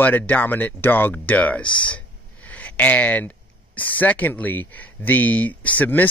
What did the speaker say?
What a dominant dog does. And secondly, the submissive